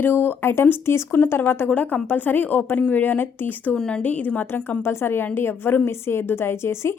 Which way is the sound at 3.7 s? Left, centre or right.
Centre.